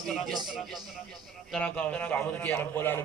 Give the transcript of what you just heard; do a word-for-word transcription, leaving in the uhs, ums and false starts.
भी जिस तरह का तआवुन किया रब्बुल।